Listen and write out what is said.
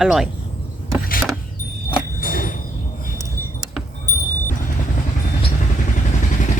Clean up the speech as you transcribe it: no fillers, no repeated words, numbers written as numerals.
อร่อย